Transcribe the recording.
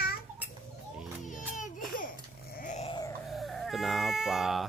Iya. Kenapa?